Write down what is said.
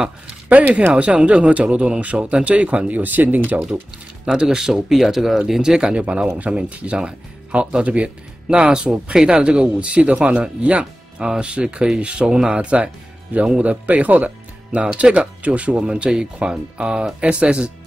啊，Barricade 好像任何角度都能收，但这一款有限定角度。那这个手臂啊，这个连接杆就把它往上面提上来。好，到这边，那所佩戴的这个武器的话呢，一样啊，是可以收纳在人物的背后的。那这个就是我们这一款啊 SS。